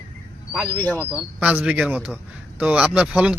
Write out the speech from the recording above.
5 বিঘা মতন। 5 বিঘার মতো। তো আপনার ফলন?